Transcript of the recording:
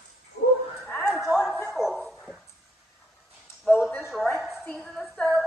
Ooh, I enjoy pickles. But with this rent season and stuff,